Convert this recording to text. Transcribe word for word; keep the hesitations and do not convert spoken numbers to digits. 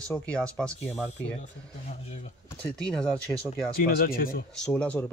सौ के आसपास की M R P है, सोलह सौ रुपये में आ जाएगा। तीन हज़ार छः सौ के आसपास की तीन हज़ार छः सौ। सोलह सौ रुपये।